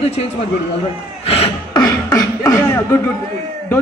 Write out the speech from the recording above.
Change ಮಾಡಬೇಡಿ. All right, yeah, good, good. Don't.